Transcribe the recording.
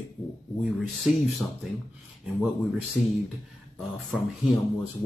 We received something, and what we received from him was